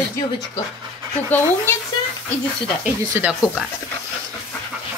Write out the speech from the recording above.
Девочка, Кука умница. Иди сюда, Кука.